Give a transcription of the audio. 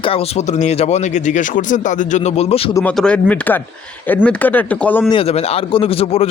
কাগজপত্র নিয়ে যাবো অনেকে জিজ্ঞেস করছেন, তাদের জন্য বলবো শুধুমাত্র admit card, admit card একটা কলম নিয়ে যাবেন, আর কোনো কিছু প্রয়োজন।